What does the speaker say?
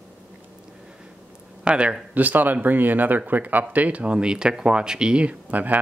Hi there, just thought I'd bring you another quick update on the TicWatch E. I've had